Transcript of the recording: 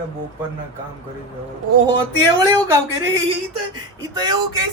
બપોરના કામ કરી છે. ઓહો, તે વળી એવું કામ કર્યું? ઈ તો એવું કે.